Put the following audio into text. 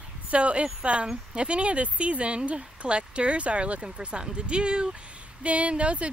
So if any of the seasoned collectors are looking for something to do, then those would